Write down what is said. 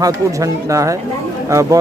महत्वपूर्ण झंडा है।